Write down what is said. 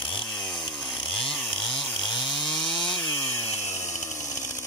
(no speech)